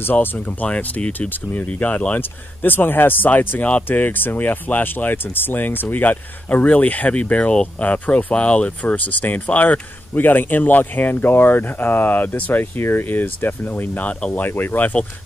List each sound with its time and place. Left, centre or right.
0.0 s speech: left
0.5 s speech: left
1.3 s speech: left
1.7 s speech: left
3.5 s speech: left
3.8 s speech: left
8.9 s speech: left